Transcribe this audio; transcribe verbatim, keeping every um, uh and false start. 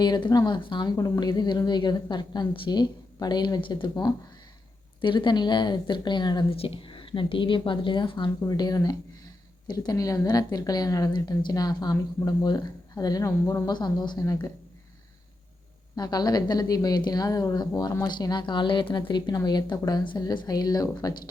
முடிகிறதுக்கும் நம்ம சாமி கும்பிட்டு முடிக்கிறதுக்கு விருந்து வைக்கிறதுக்கு கரெக்டாக இருந்துச்சு. படையல் வச்சதுக்கும் திருத்தணியில் திருக்கல்யாணம் நடந்துச்சு. நான் டிவியை பார்த்துட்டே தான் சாமி கும்பிட்டுட்டே இருந்தேன். திருத்தணியில் வந்து நான் திருக்கல்யாணம் நடந்துகிட்டு இருந்துச்சு நான் சாமி கும்பிடும்போது. அதில் ரொம்ப ரொம்ப சந்தோஷம் எனக்கு. நான் காலைல வெத்தலை தீபம் ஏற்றினா அதை ஒரு ஓரமாக வச்சுட்டேன். ஏன்னா காலைல ஏற்றினா திருப்பி நம்ம ஏற்றக்கூடாதுன்னு சொல்லிட்டு சைடில் வச்சுட்டேன்.